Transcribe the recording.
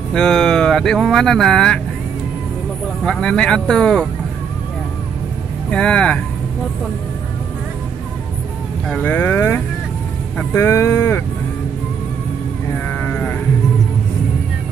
Tuh, adik mau mana, Nak? Mak nenek atuh. Ya. Halo. Atuh. Ya.